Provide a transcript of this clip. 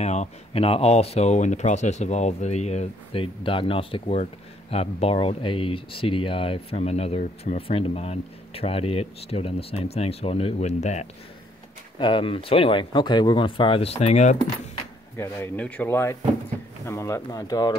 Now. And I also, in the process of all the diagnostic work, I borrowed a CDI from a friend of mine, tried it, still done the same thing, so I knew it wasn't that. So anyway, okay, we're going to fire this thing up. I got a neutral light. I'm going to let my daughter